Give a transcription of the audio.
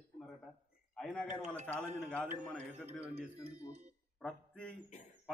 చేసుకున్నారట. అయినా కానీ వాళ్ళ ఛాలెంజ్ని కాదని మనం ఏకగ్రీవం చేసేందుకు ప్రతి.